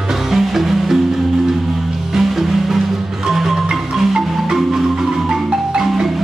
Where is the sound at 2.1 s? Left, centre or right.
Centre.